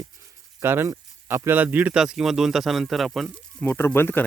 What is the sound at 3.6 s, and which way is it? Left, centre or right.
Speech, left.